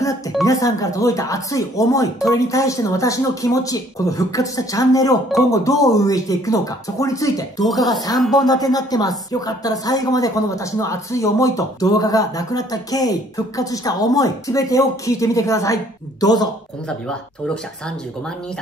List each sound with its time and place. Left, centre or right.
0.5 s speech: centre
8.2 s speech: centre
8.5 s speech: centre